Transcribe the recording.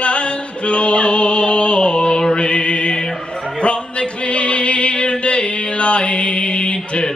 And glory from the clear daylight.